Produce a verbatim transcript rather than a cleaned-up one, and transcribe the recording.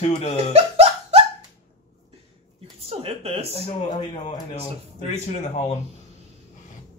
To. You can still hit this. I know, I know, I know. thirty-two to Nehalem.